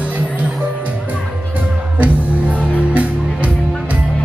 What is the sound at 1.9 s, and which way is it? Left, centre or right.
Music, right.